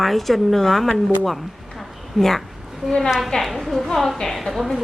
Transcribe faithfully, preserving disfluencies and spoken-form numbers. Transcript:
จนเนื้อมันบวม ค่ะ เนี่ย คือเวลาแกะก็คือพ่อแกะแต่ก็ไม่